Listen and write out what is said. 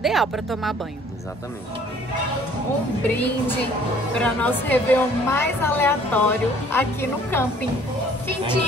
Ideal para tomar banho. Exatamente. Um brinde para nosso Réveillon mais aleatório aqui no camping. Quentinho.